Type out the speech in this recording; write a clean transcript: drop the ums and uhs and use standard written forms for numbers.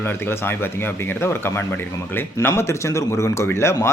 நேரத்துக்குள்ள சாமி பார்த்தீங்க அப்படிங்கிறத ஒரு கமெண்ட் பண்ணிருங்க மக்களே. நம்ம திருச்செந்தூர் முருகன் கோவிலில்.